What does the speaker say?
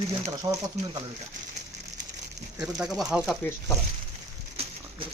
Green colour, সবার পছন্দের colour এটা। এরপর দেখাবো হালকা পেস্ট কালার।